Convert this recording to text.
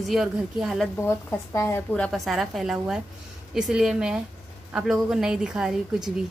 और घर की हालत बहुत खस्ता है, पूरा पसारा फैला हुआ है, इसलिए मैं आप लोगों को नहीं दिखा रही कुछ भी।